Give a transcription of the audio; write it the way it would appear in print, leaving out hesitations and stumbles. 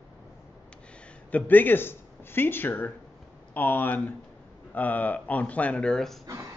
The biggest feature on planet Earth